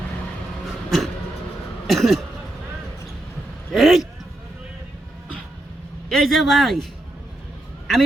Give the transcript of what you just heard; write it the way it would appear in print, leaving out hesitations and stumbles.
এই যে ভাই, আমি।